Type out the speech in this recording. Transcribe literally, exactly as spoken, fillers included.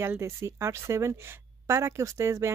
De C R siete para que ustedes vean.